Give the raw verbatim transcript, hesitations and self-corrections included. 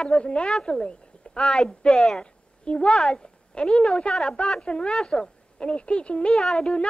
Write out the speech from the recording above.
Was an athlete. I bet. He was, and he knows how to box and wrestle, and he's teaching me how to do